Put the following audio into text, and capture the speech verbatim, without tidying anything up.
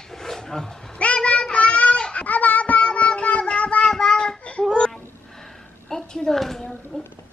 Bye bye bye. Bye bye bye bye bye bye bye.